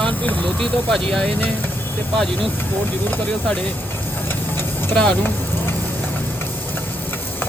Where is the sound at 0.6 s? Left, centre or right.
Centre.